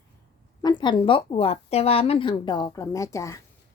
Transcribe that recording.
มันผันบ่อวบ แต่ว่ามันหังดอกละแม่จ้ะ